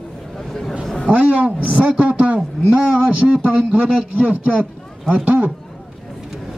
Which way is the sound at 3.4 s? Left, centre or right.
Right.